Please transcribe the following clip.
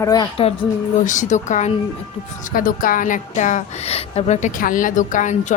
আরও একটা লস্যি দোকান, একটু ফুচকা দোকান একটা, তারপর একটা খেলনা দোকান।